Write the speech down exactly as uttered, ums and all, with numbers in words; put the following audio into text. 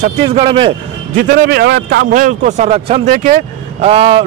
छत्तीसगढ़ में जितने भी अवैध काम हुए उसको संरक्षण देके।